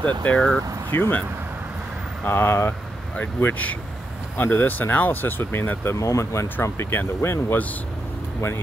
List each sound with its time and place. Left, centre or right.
0.0 s speech: left
0.9 s speech: left
2.2 s speech: left
3.3 s speech: left
5.9 s speech: left
6.6 s speech: left